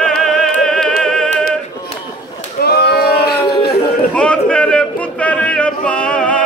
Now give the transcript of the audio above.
او تیرے پتر عباس۔